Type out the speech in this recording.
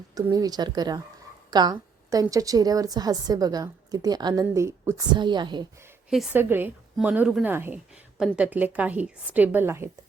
तुम्ही विचार करा का? त्यांच्या चेहऱ्यावरचं हास्य बघा, किती आनंदी उत्साही आहे. हे सगळे मनोरुग्ण आहे, पण त्यातले काही स्टेबल आहेत.